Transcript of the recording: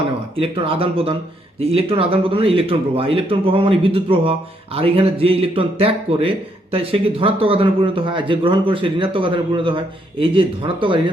নেওয়া, ইলেকট্রন আদান প্রদান। যে ইলেকট্রন আদান প্রদান মানে ইলেকট্রন প্রবাহ, ইলেকট্রন প্রবাহ মানে বিদ্যুৎ প্রবাহ। আর এখানে যে ইলেকট্রন ত্যাগ করে তাই সে কি ধনাত্মক আধানে পরিণত হয়, আর যে গ্রহণ করে সে ঋণাত্মক আধানে পরিণত হয়। এই যে ধনাত্মক আর ঋণাত্মক।